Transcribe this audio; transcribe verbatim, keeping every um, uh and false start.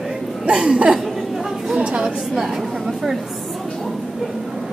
Metallic slag from a furnace.